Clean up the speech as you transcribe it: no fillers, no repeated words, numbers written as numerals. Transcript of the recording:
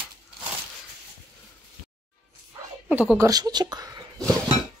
Вот такой горшочек.